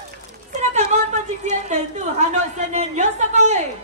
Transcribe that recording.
Xin được cảm ơn phần trình diễn đến từ Hà Nội Seinen Yosakoi.